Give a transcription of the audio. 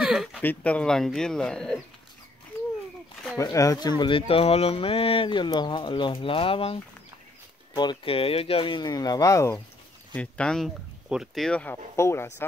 Peter la anguila. Pues esos chimbolitos solo medio los lavan porque ellos ya vienen lavados y están curtidos a pura sal.